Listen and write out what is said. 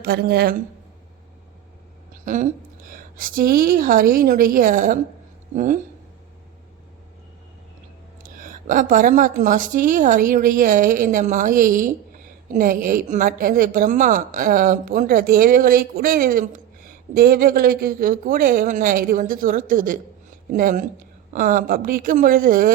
பாருங்க. ஸ்ரீ ஹரியினுடைய பரமாத்மா ஸ்ரீ ஹரியுடைய இந்த மாயை இது பிரம்மா போன்ற தேவைகளை கூட தேவர்களுக்கு கூட இது வந்து துரத்துது. இந்த அப்படி இருக்கும் பொழுது.